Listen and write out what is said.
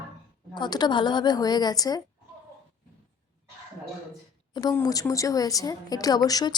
কতটা ভালোভাবে হয়ে গেছে এবং মুচমুচে হয়েছে। এটি অবশ্যই।